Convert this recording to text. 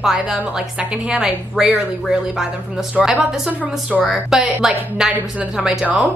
Buy them like secondhand. I rarely, rarely buy them from the store. I bought this one from the store, but like 90% of the time I don't.